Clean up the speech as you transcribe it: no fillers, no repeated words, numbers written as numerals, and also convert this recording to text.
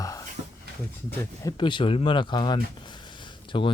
이거 진짜 햇볕이 얼마나 강한 저건.